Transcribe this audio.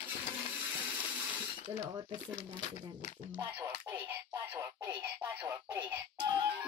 चलो और पैसे बढ़ा के डाल लेती हूँ।